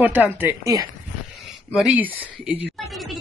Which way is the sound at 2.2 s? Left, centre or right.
Centre.